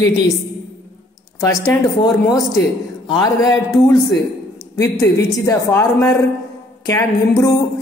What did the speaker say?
First and foremost are the tools with which the farmer can improve.